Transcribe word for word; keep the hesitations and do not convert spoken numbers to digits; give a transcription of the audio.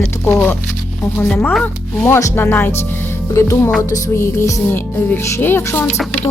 Такого нема. Можна навіть придумувати свої різні вірші, якщо вам це подобається.